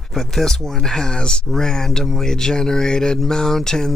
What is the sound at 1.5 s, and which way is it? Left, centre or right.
Speech, centre.